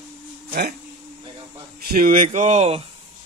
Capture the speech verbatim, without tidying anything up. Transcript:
Eh? Naik apa? Suwe kok.